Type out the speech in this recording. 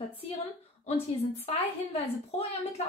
Platzieren. Und hier sind zwei Hinweise pro Ermittler.